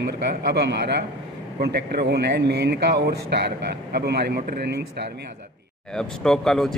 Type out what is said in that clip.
का। अब हमारा कॉन्टेक्टर ऑन है मेन का और स्टार का। अब हमारी motor running star में आ जाती है। अब स्टॉप का लॉजिक।